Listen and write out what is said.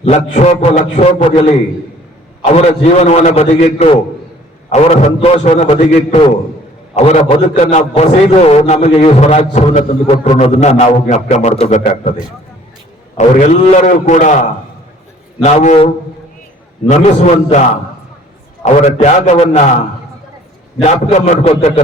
ಲಕ್ಷೋಪಲಕ್ಷೋಪದಲ್ಲಿ ಅವರ ಜೀವನವನ್ನು ಬದಿಗಿಟ್ಟು, ಅವರ ಸಂತೋಷವನ್ನು ಬದಿಗಿಟ್ಟು, ಅವರ ಬದುಕನ್ನ ಬಸಿದು ನಮಗೆ ಈ ಸ್ವರಾಜ್ಯವನ್ನು ತಂದುಕೊಟ್ರು ಅನ್ನೋದನ್ನ ನಾವು ಜ್ಞಾಪಕ ಮಾಡ್ಕೋಬೇಕಾಗ್ತದೆ. ಅವರೆಲ್ಲರೂ ಕೂಡ ನಾವು ನಮಿಸುವಂತ, ಅವರ ತ್ಯಾಗವನ್ನ ಜ್ಞಾಪಕ ಮಾಡ್ಕೊಳ್ತಕ್ಕಂಥ.